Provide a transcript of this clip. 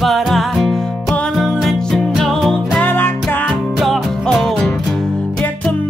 But I wanna let you know that I got your hold. Here.